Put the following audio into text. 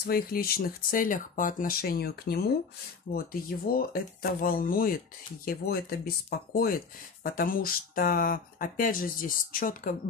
Своих личных целях по отношению к нему. Вот, и его это волнует, его это беспокоит, потому что, опять же, здесь четко.